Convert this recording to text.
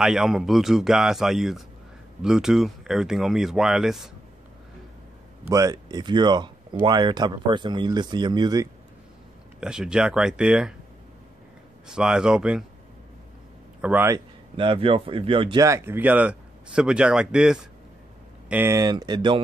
I'm a Bluetooth guy, so I use Bluetooth. Everything on me is wireless. But if you're a wire type of person when you listen to your music, that's your jack right there. Slides open. All right. Now if your jack, if you got a simple jack like this and it don't